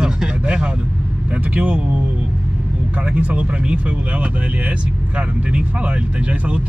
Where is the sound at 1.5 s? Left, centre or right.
Right.